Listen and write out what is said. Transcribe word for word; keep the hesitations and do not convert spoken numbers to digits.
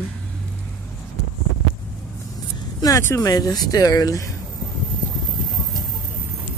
Not too major, still early.